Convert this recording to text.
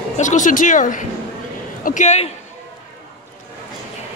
Let's go sit here. Okay.